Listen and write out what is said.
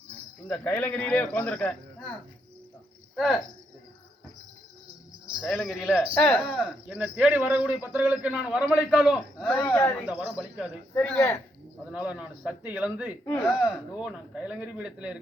இந்த கைலங்கிரியிலே உட்கார்ந்திருக்கேன். கைலங்கிரியில என்னை தேடி வரக்கூடிய பத்திரங்களுக்கு நான் வரமளித்தாலும் அந்த வரம் பலிக்காது. சரிங்க. அதனால நான் சக்தி இழந்து இதோ நான் கைலங்கிரி பீடத்திலே.